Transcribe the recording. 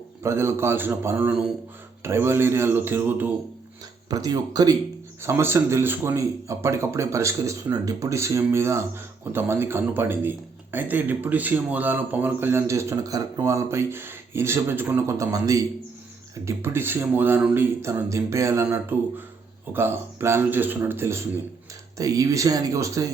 ప్రజలకు కావాల్సిన పనులను ట్రైబల్ ఏరియాల్లో తిరుగుతూ ప్రతి ఒక్కరి సమస్యను తెలుసుకొని అప్పటికప్పుడే పరిష్కరిస్తున్న డిప్యూటీ సీఎం మీద కొంతమంది కన్ను పడింది. అయితే డిప్యూటీ సీఎం హోదాలో పవన్ కళ్యాణ్ చేస్తున్న కార్యక్రమాలపై ఈర్ష్య పెంచుకున్న కొంతమంది డిప్యూటీ సీఎం హోదా నుండి తనను దింపేయాలన్నట్టు ఒక ప్లాన్లు చేస్తున్నట్టు తెలుస్తుంది. అయితే ఈ విషయానికి వస్తే.